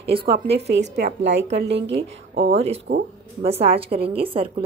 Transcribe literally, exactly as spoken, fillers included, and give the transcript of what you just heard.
इसको अपने फेस पे अप्लाई कर लेंगे और इसको मसाज करेंगे सर्कुलर।